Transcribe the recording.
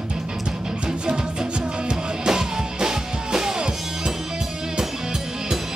Sunshine, sunshine for you.